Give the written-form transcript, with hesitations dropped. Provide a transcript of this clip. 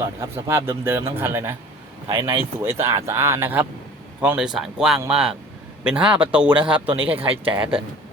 ก่อนครับสภาพเดิมๆทั้งคันเลยนะภายในสวยสะอาดสะอ้านนะครับ ห้องโดยสารกว้างมาก เป็น 5 ประตูนะครับ ตัวนี้คล้ายๆแจ๊สอะ